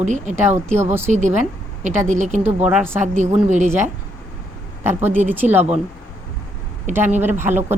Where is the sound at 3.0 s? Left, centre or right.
Right.